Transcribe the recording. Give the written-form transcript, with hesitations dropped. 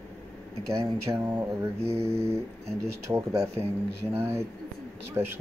A gaming channel, a review, and just talk about things, you know, especially.